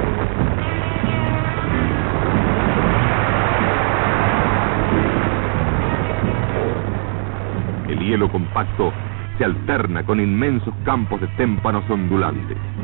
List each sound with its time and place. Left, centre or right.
0.0 s music: left
7.9 s a man's voice: left